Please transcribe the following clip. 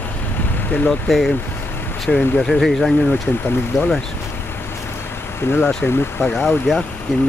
Este lote se vendió hace 6 años en $80,000. Tiene las semis pagado ya, tiene